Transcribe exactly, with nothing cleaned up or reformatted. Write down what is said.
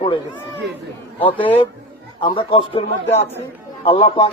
পড়ে গেছি। অতএব আমরা কষ্টের মধ্যে আছি। আল্লাহ পাক।